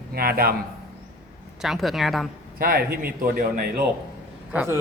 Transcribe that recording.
งาดำ ช้างเผือกงาดำ ใช่ที่มีตัวเดียวในโลก ครับ ก็คือ